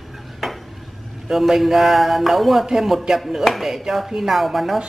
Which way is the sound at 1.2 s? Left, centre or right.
Centre.